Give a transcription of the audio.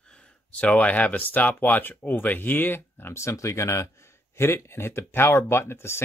So I have a stopwatch over here, and I'm simply going to hit it and hit the power button at the same